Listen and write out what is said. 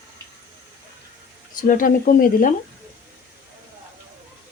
চুলাটা আমি কমিয়ে দিলাম।